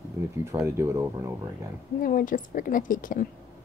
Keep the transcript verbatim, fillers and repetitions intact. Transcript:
Even if you try to do it over and over again. And then we're just, we're gonna take him.